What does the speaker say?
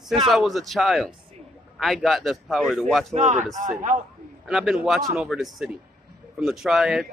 Since I was a child, I got this power to watch over the city. And I've been watching over the city from the Triad.